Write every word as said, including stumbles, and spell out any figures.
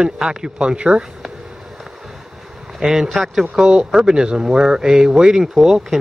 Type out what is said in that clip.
Acupuncture and tactical urbanism, where a wading pool can